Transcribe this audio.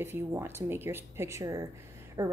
If you want to make your picture or